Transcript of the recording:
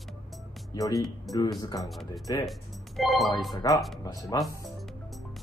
よりルーズ感が出て可愛さが増します。